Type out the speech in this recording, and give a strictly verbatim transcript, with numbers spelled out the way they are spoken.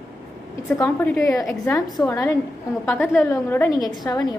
It's a competitive exam. So அதனால் உங்கள் பக்கத்தில் உள்ளவங்களோட நீங்கள் எக்ஸ்ட்ராவாக நீங்கள்.